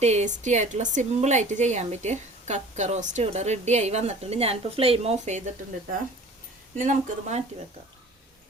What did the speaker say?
Tasty ആയിട്ടുള്ള സിമ്പിളായിട്ട് ചെയ്യാൻ പറ്റിയ കക്ക റോസ്റ്റ് ഇവിടെ റെഡിയായി വന്നിട്ടുണ്ട്. ഞാനിപ്പോൾ ഫ്ലെയിം ഓഫ് ചെയ്തിട്ടുണ്ട് കേട്ടോ. ഇനി നമുക്കിത് മാറ്റി വെക്കാം.